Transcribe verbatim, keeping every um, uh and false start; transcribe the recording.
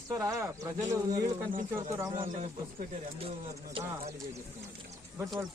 వస్తారా ప్రజలు? నీళ్లు కనిపించే వరకు రాము అంటే బస్సు పెట్టారు ఎండిఓ గారు. బట్ వాళ్ళు.